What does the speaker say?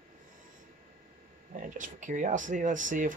And just for curiosity, let's see if